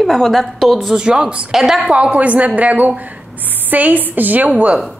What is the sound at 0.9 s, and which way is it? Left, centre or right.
Speech, centre.